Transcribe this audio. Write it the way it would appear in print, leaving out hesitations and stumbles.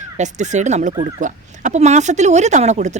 Pesticide നമ്മൾ കൊടുക്കുക. അപ്പോൾ മാസത്തിൽ ഒരു തവണ കൊടുത്തിട്ട്.